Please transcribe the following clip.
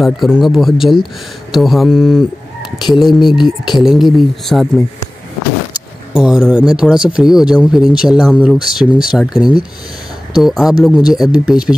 Start करूँगा बहुत जल्द, तो हम खेलेंगे भी साथ में। और मैं थोड़ा सा फ्री हो जाऊँ फिर इंशाल्लाह हम लोग स्ट्रीमिंग स्टार्ट करेंगे। तो आप लोग मुझे FB page पे।